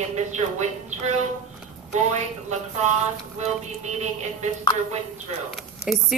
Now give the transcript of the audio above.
In Mr. Witten's room. Boys lacrosse will be meeting in Mr. Witten's room. As soon